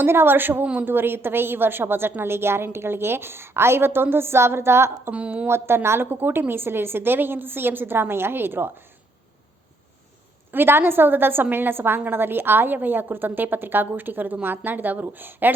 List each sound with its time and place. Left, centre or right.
0.0 s a woman's voice: right
0.6 s speech: right
0.9 s a woman's voice: right
5.1 s speech: right
5.5 s a woman's voice: right
10.5 s a woman's voice: right